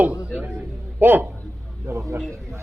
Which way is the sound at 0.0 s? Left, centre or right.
Right.